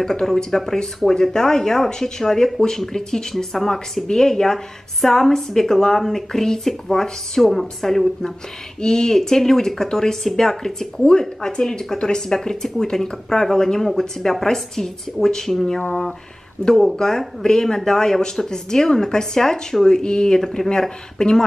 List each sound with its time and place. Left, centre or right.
0.0 s a woman's voice: centre
16.6 s a woman's voice: left